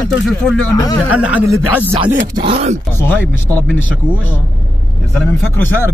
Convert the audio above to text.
انت مش بتقول لي انه عن اللي بيعز عليك. تعال. صهيب مش طلب مني الشاكوش؟ يا زلمة مفكرة شارب.